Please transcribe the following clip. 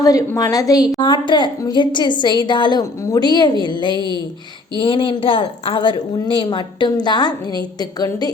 அவர் மனதை மாற்ற முயற்சி செய்தாலும் முடியவில்லை. ஏனென்றால் அவர் உன்னை மட்டும்தான் நினைத்து கொண்டு.